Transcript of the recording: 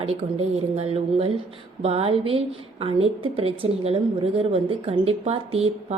பாடிக்கொண்டே இருங்கள். உங்கள் வாழ்வில் அனைத்து பிரச்சனைகளும் முருகர் வந்து கண்டிப்பாக தீர்ப்பார்.